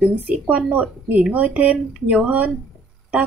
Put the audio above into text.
Tướng sĩ quan nội nghỉ ngơi thêm, nhiều hơn. Ta.